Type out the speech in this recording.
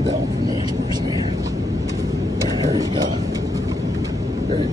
Down from the next person here. There you go. Very.